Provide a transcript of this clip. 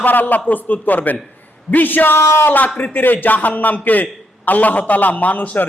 আবার আল্লাহ প্রস্তুত করবেন। বিশাল আকৃতির এই জাহান্নামকে আল্লাহ তাআলা মানুষের।